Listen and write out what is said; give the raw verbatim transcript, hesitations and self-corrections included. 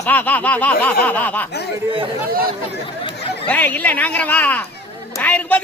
வா வா வா வா வா வா வா வா. ஏய், இல்ல, நாங்கற வா. நான் இருக்கும்போது.